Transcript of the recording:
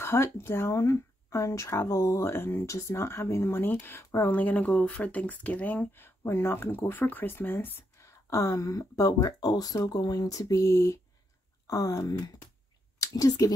Cut down on travel and just not having the money. We're only going to go for Thanksgiving. We're not going to go for Christmas. But we're also going to be just giving